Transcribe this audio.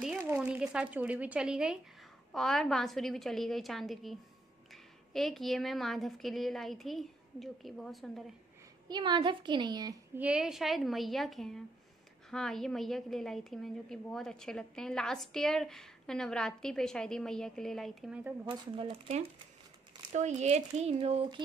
वो उन्हीं के साथ चूड़ी भी चली गई और बांसुरी भी चली गई चांदी की। एक ये मैं माधव के लिए लाई थी जो कि बहुत सुंदर है। ये माधव की नहीं है, ये शायद मैया के हैं। हाँ, ये मैया के लिए लाई थी मैं, जो कि बहुत अच्छे लगते हैं। लास्ट ईयर नवरात्रि पे शायद ये मैया के लिए लाई थी मैं, तो बहुत सुंदर लगते हैं। तो ये थी इन लोगों की।